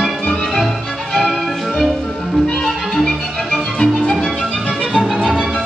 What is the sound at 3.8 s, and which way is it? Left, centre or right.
Music, centre.